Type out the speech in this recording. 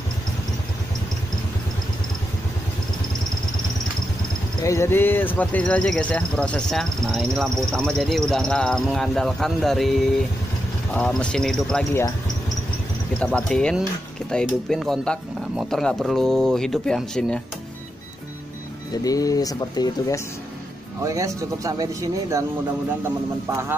Oke, jadi seperti itu aja guys ya prosesnya. Nah, ini lampu utama, jadi udah nggak mengandalkan dari mesin hidup lagi ya. Kita matiin, kita hidupin kontak, nah, motor nggak perlu hidup ya mesinnya. Jadi seperti itu guys. Oke guys, cukup sampai di sini dan mudah-mudahan teman-teman paham.